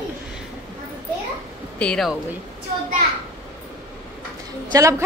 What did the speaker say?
13 हो गई। 14। चल अब।